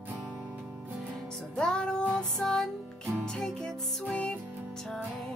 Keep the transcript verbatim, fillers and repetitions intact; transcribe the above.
So that old sun can take its sweet time.